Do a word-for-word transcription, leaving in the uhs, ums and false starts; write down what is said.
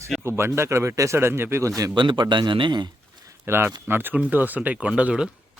బండి అక్కడ పెట్టేశాడని చెప్పి కొంచెం ఇబ్బంది పడ్డాం, కానీ ఇలా నడుచుకుంటూ వస్తుంటే ఈ కొండ చూడు.